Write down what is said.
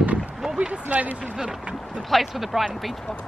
Well, we just know this is the place where the Brighton Beach box.